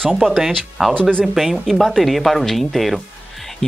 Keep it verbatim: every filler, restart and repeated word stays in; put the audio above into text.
Som potente, alto desempenho e bateria para o dia inteiro. E